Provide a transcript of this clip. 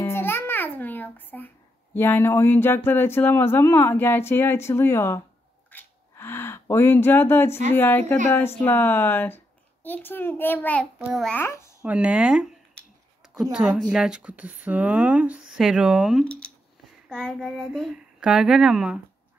Açılamaz mı yoksa? Yani oyuncaklar açılamaz ama gerçeği açılıyor. Oyuncağı da açılıyor arkadaşlar. İçinde bak bu var. O ne? Kutu, ilaç kutusu, serum. Gargara değil. Gargara mı?